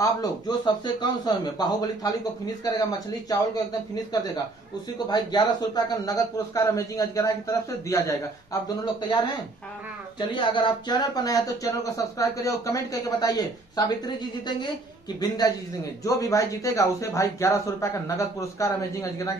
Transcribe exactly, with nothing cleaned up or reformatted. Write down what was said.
आप लोग जो सबसे कम समय में बाहुबली थाली को फिनिश करेगा, मछली चावल को एकदम फिनिश कर देगा, उसी को भाई ग्यारह सौ रुपया का नगद पुरस्कार अमेजिंग अजगरा की तरफ से दिया जाएगा। आप दोनों लोग तैयार हैं? हाँ। चलिए, अगर आप चैनल पर नए हैं तो चैनल को सब्सक्राइब करिए और कमेंट करके बताइए सावित्री जी जीतेंगे कि बिंदा जी जीतेंगे। जो भी भाई जीतेगा उसे भाई ग्यारह सौ रुपया का नगद पुरस्कार अमेजिंग अजगरा।